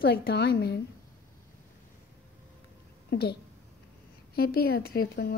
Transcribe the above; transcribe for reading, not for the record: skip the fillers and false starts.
Like diamond. Okay. Maybe a different.